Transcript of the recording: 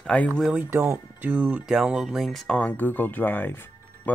I really don't do download links on Google Drive.